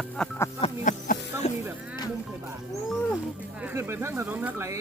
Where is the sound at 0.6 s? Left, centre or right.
Left.